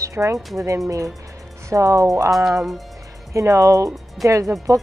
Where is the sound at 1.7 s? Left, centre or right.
Right.